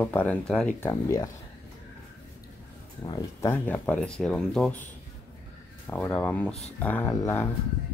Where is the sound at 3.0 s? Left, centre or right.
Centre.